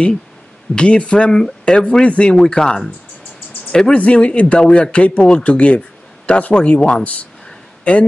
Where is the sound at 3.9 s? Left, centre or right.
Left.